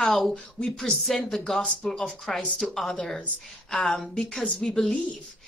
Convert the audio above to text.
How we present the gospel of Christ to others, because we believe.